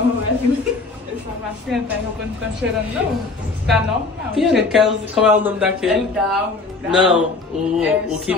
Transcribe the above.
Eu sou amaciante, as roupas não estão cheirando, não. Tá normal. Pia, como é o nome daquele? É Downy. Não, o que